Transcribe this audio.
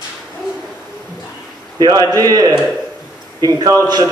The idea in culture